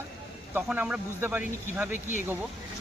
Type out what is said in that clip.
তখন আমরা বুঝতে পারিনি কিভাবে কি এগোবো।